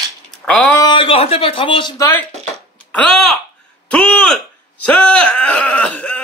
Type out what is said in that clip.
아, 이거 한 대백 다 먹었습니다. 하나, 둘, 셋.